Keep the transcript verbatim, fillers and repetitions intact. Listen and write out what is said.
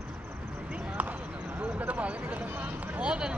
दो कदम आगे निकलना।